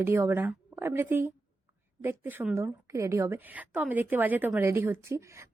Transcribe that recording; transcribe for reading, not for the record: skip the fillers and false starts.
Ready হবে না, ও এমনিতেই দেখতে সুন্দর, কি রেডি হবে। তো আমি দেখতে বাজে, তো আমরা রেডি হচ্ছি।